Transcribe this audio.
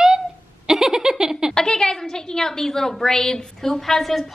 Okay guys, I'm taking out these little braids. Coop has his